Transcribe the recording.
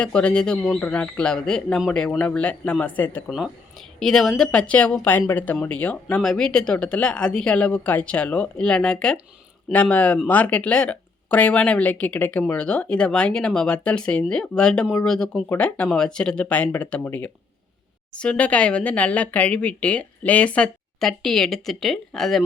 குறைஞ்சது 3 நாட்களாவது நம்முடைய உணவில் நம்ம சேர்த்துக்கணும். இதை வந்து பச்சையாகவும் பயன்படுத்த முடியும். நம்ம வீட்டு தோட்டத்தில் அதிக அளவு காய்ச்சாலோ இல்லைனாக்க நம்ம மார்க்கெட்டில் குறைவான விலைக்கு கிடைக்கும் பொழுதும் இதை வாங்கி நம்ம வத்தல் செய்து வருடம் முழுவதுக்கும் கூட நம்ம வச்சுருந்து பயன்படுத்த முடியும். சுண்டைக்காயை வந்து நல்லா கழுவிட்டு லேசாக தட்டி எடுத்துட்டு அதை.